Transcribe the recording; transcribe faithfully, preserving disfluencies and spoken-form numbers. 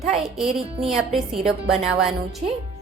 થાય એ રીતની આપણે સિરપ બનાવવાનું છે.